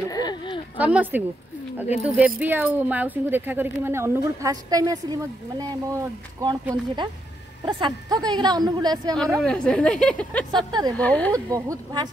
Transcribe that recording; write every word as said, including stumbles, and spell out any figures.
ସମସ୍ତଙ୍କୁ। କିନ୍ତୁ ବେବି ଆଉ ମାଉସୀଙ୍କୁ ଦେଖା କରିକି, ମାନେ ଅନୁଗୁଳ ଫାର୍ଷ୍ଟ ଟାଇମ୍ ଆସିଲି, ମୋ ମାନେ ମୋ କ'ଣ କୁହନ୍ତି ସେଟା, ପୁରା ସାର୍ଥକ ହେଇଗଲା ଅନୁଗୁଳ ଆସିବା ମୋର। ସତରେ ବହୁତ ବହୁତ ଫାର୍ଷ୍ଟ।